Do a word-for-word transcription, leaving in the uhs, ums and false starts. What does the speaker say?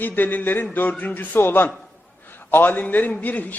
Delillerin dördüncüsü olan alimlerin bir